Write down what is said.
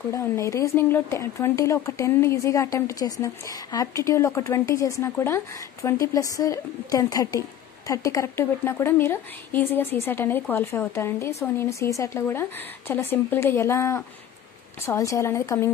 కూడా ఉన్నాయి. రీజనింగ్లో 20లో ఒక 10 ఈజీగా అటెంప్ట్ చేసిన, యాప్టిట్యూడ్లో ఒక 20 చేసినా కూడా 20 + 10 30 30 కరెక్ట్ పెట్టినా కూడా మీరు ఈజీగా సీసాట్ అనేది క్వాలిఫై అవుతారండి. సో నేను సీసాట్లో కూడా చాలా సింపుల్గా ఎలా సాల్వ్ చేయాలనేది కమింగ్.